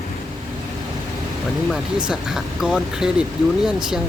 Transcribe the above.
วันนี้มาที่สหกรณ์เครดิตยูเนียนเชียง